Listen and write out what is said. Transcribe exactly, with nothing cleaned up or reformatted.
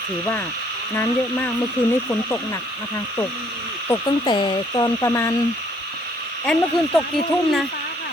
ถือว่าน้ำเยอะมากเมื่อคืนนี้ฝนตกหนักนะคะ ตก ตกตั้งแต่ตอนประมาณ แอนเมื่อคืนตกกี่ทุ่มนะ